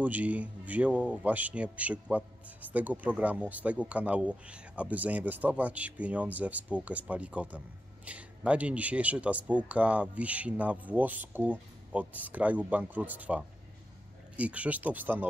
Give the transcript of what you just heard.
Ludzi wzięło właśnie przykład z tego programu, z tego kanału, aby zainwestować pieniądze w spółkę z Palikotem. Na dzień dzisiejszy ta spółka wisi na włosku od skraju bankructwa. I Krzysztof Stanowski.